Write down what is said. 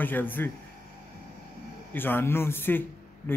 J'ai vu, ils ont annoncé le